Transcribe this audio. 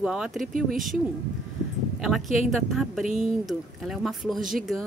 Igual a Trip Wish 1. Ela aqui ainda tá abrindo, ela é uma flor gigante.